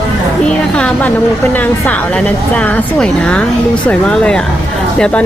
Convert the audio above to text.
นี่นะคะบัตรน้องมุกเป็นนางสาวแล้วนะจ๊ะสวยนะ ดูสวยมากเลยอ่ะ เดี๋ยวตอน